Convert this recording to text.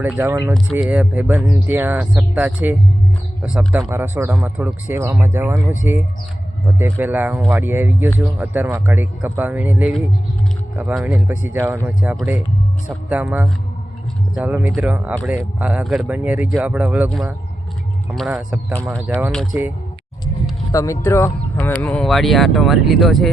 આપણે જવાનું છે ભાઈબંધ ત્યાં સપ્તાહ છે, તો સપ્તાહમાં રસોડામાં થોડુંક સેવામાં જવાનું છે. તો તે પહેલાં હું વાડીએ આવી ગયો છું. અત્યારમાં ઘડીક કપા વીણી લેવી, કપા વીણીને પછી જવાનું છે આપણે સપ્તાહમાં. ચાલો મિત્રો, આપણે આગળ બન્યા રહીજો આપણા વ્લોગમાં. હમણાં સપ્તાહમાં જવાનું છે. તો મિત્રો, હવે હું વાડીએ આંટો મારી લીધો છે.